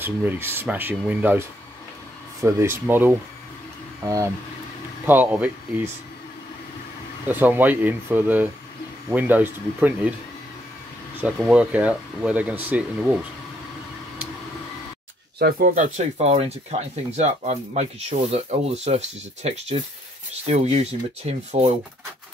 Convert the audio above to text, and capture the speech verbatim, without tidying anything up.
Some really smashing windows for this model. Um, part of it is that I'm waiting for the windows to be printed so I can work out where they're gonna sit in the walls. So before I go too far into cutting things up, I'm making sure that all the surfaces are textured, still using the tin foil.